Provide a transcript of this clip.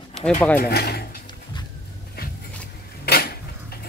Ayo pakai lah.